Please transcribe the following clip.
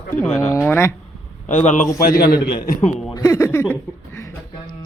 മോനെ. അത് വെള്ളക്കുപ്പായത്തിൽ കണ്ടിട്ടില്ലേ മോനെ?